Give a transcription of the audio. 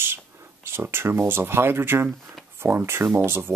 So 2 moles of hydrogen form 2 moles of